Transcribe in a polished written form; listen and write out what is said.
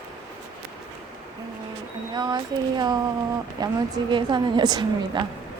안녕하세요. 야무지게 사는 여자입니다.